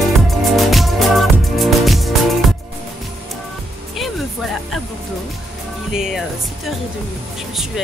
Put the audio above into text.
Et me voilà à Bordeaux. Il est 7h30. Je me suis